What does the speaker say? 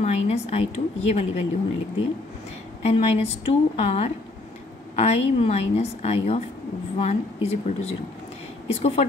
Minus I2, ये वाली value हमने लिख दी है, and minus 2 R I minus I of 1 is equal to 0। इसको फर्दर।